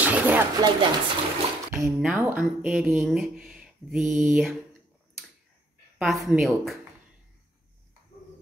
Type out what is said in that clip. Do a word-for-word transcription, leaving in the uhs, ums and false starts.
Shake it up like that. And now I'm adding the bath milk.